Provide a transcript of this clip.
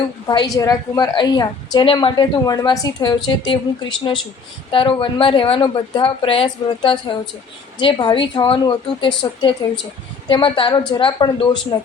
ભાઈ જરાકુમાર, અહીં આવ. જેને માટે તું વનવાસી થયો છે તે હું કૃષ્ણ છું. તારો વનમાં રહેવાનો બધો પ્રયાસ વૃથા થયો છે. જે ભાવિ થવાનું હતું તે સત્ય થયું છે. તેમાં તારો જરા પણ દોષ નથી.